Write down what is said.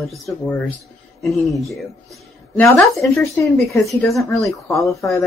Just divorced, and he needs you. Now that's interesting because he doesn't really qualify.